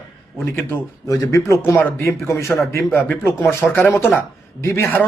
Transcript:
উনি কিন্তু ওই যে বিপ্লব কুমার ডিএমপি কমিশনার বিপ্লব কুমার সরকারের মতো না, ডিবি হারুন।